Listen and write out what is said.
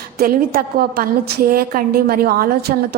తెలివి తక్కువ పనులు చేయకండి మరియు ఆలోచనలతో.